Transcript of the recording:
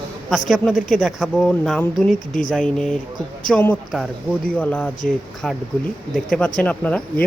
আজকে আপনাদেরকে দেখাবো নান্দনিক ডিজাইনের খুব চমৎকার গদিওয়ালা যে খাটগুলি দেখতে পাচ্ছেন আপনারা।